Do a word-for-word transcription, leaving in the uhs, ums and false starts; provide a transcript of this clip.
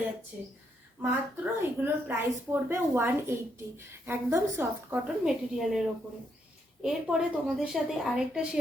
যাচ্ছে। মাত্র এগুলোর প্রাইস পড়বে ওয়ান এইট্টি, একদম সফট কটন মেটেরিয়ালের ওপরে। এরপরে তোমাদের সাথে আরেকটা।